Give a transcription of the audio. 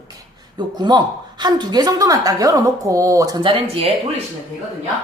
요 구멍 한 두 개 정도만 딱 열어놓고 전자레인지에 돌리시면 되거든요.